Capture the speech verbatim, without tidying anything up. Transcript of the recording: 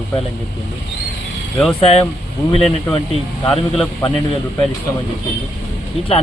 రూపాయలు అని చెప్పిండు. వ్యవసాయం భూమి లేనటువంటి కార్మికులకు పన్నెండు వేల రూపాయలు ఇస్తామని చెప్పిండు. ఇట్లా.